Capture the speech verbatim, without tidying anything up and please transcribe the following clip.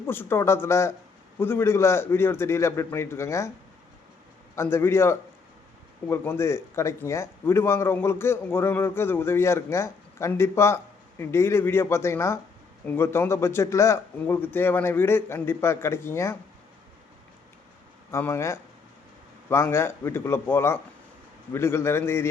திருப்பூர் சுற்று வட்டாரத்தில் புது வீடுகளை வீடியோ எடுத்து டெய்லி அப்டேட் பண்ணிகிட்டு இருக்காங்க. அந்த வீடியோ உங்களுக்கு வந்து கிடைக்குங்க. வீடு வாங்குற உங்களுக்கு, உங்கள் உறவினருக்கு அது உதவியாக இருக்குங்க. கண்டிப்பாக டெய்லி வீடியோ பார்த்தீங்கன்னா உங்களுக்கு தகுந்த பட்ஜெட்டில் உங்களுக்கு தேவையான வீடு கண்டிப்பாக கிடைக்குங்க. ஆமாங்க, வாங்க வீட்டுக்குள்ளே போகலாம். வீடுகள் நிறைந்த ஏரியா.